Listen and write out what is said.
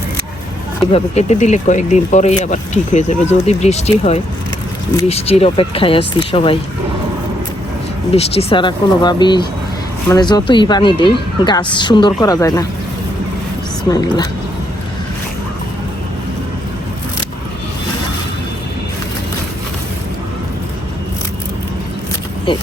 এভাবে কেটে দিলে কয়েকদিন পরেই আবার ঠিক হয়ে যাবে, যদি বৃষ্টি হয়। বৃষ্টির অপেক্ষায় আছি সবাই। বৃষ্টি ছাড়া কোনোভাবেই, মানে যতই পানি দেই গাছ সুন্দর করা যায় না। বিসমিল্লাহ।